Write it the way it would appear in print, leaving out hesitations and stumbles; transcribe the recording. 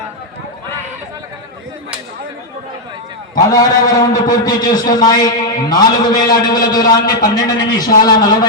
16వ round పూర్తి చేస్తున్నాయి. 4000 అడుగుల దూరాన్ని 12 నిమిషాల 40.